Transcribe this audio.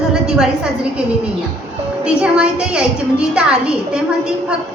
झालं दिवाळी साजरी केली नाही आहे. ती जेव्हा इथे यायची, म्हणजे इथे आली, तेव्हा ती फक्त.